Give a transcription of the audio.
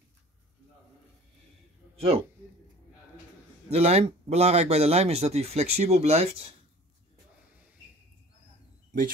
Zo. De lijm. Belangrijk bij de lijm is dat hij flexibel blijft. Een beetje.